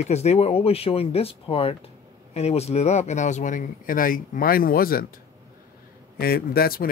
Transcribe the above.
Because they were always showing this part and it was lit up, and I was wondering, and mine wasn't. And that's when